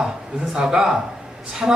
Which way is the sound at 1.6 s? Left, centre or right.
Centre.